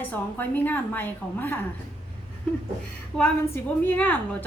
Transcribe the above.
2ค่อยมีงานใหม่เข้ามา ว่ามันสิบ่มีงานหรอ